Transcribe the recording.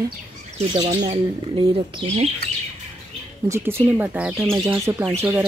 ये दवा मैं ले रखी हूँ। मुझे किसी ने बताया था, मैं जहाँ से प्लांट्स वगैरह।